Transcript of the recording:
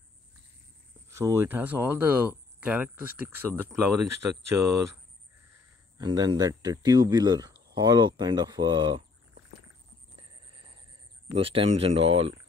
So it has all the characteristics of the flowering structure, and then that tubular hollow kind of those stems and all.